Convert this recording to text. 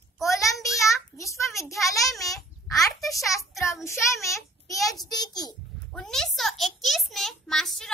Colombia विश्वविद्यालय में अर्थशास्त्र विषय में PhD की। 1921 में मास्टर।